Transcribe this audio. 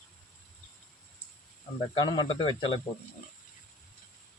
அந்த கணு மட்டத்தை வச்சாலே போதும்.